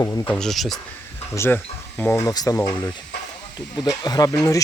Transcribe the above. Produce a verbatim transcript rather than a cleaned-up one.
Вони там вже щось вже умовно встановлюють. Тут буде грабельну.